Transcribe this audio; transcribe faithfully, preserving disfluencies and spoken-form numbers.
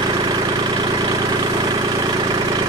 (no speech)